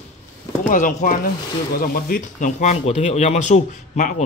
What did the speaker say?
Cũng là dòng khoan nhé, chưa có dòng bắt vít, dòng khoan của thương hiệu Yamasu, mã của